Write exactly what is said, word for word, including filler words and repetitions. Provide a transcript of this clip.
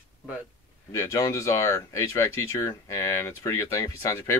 But Yeah, Jones is our H V A C teacher, and it's a pretty good thing if he signs your paper.